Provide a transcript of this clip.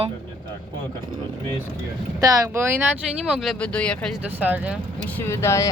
Pewnie tak. Polka urząd miejski jeszcze. Tak, bo inaczej nie mogliby dojechać do sali, mi się wydaje.